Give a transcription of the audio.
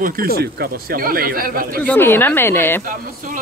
Voin kysyä, kato, siellä on leivän paljon. Siinä menee.